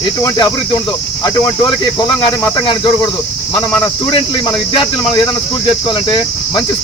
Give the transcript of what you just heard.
ఎటువంటి అభివృద్ధి ఉండదు. అటువంటి వాళ్ళకి కులం కానీ మతం కానీ చూడకూడదు. మన స్టూడెంట్లు, మన విద్యార్థులు మనం ఏదైనా స్కూల్ చేర్చుకోవాలంటే మంచి.